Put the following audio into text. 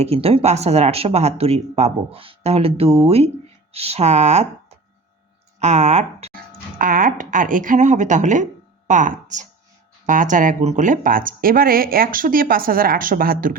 কিন্তু আমি 5872ই পাবো। তাহলে 2 7 8 8, আর এখানে হবে তাহলে 5, 5 আর 1 গুণ করলে 5। এবারে 100 দিয়ে 5872।